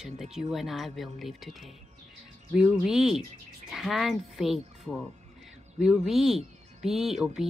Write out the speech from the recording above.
That you and I will live today. Will we stand faithful? Will we be obedient?